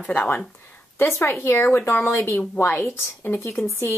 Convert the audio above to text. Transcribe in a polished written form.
For that one. This right here would normally be white, and if you can see